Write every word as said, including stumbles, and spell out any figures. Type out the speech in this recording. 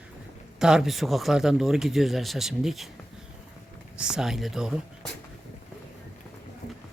Dar bir sokaklardan doğru gidiyoruz arkadaşlar şimdilik. Sahile doğru.